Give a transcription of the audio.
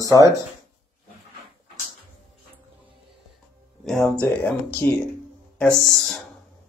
Side we have the MKS.